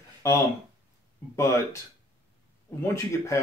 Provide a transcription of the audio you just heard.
But once you get past